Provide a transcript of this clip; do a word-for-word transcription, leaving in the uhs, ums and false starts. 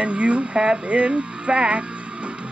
And you have, in fact,